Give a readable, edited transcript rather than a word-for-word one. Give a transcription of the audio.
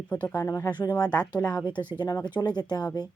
হতো, কারণ আমার শাশুড়ি মা দাঁত তোলা হবে, তো সেজন্য আমাকে চলে যেতে হবে।